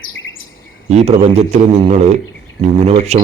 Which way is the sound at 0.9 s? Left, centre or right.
Right.